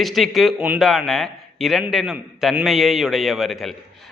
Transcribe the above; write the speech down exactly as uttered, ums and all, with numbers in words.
சிருஷ்டிக்கு உண்டான இரண்டெனும் தன்மையையுடையவர்கள்.